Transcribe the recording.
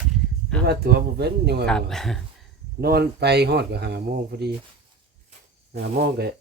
คือว่าตั๋วบ่เป็นยังว่า ครับ นอนไปฮอดก็ 5 โมงพอดี 5 โมงก็